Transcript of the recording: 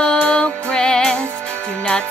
Do not